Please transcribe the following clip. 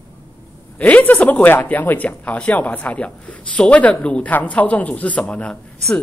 诶，这什么鬼啊？等一下会讲。好，现在我把它擦掉。所谓的乳糖操纵组是什么呢？是。